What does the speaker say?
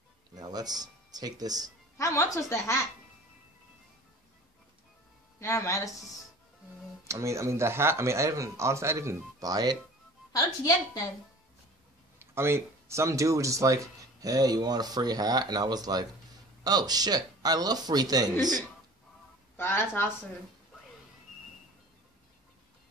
Now let's take this. How much was the hat? Never mind, let's just... I mean the hat. I mean, I didn't, honestly, I didn't buy it. How did you get it then? I mean, some dude was just like, hey, you want a free hat? And I was like, oh shit, I love free things. Wow, that's awesome.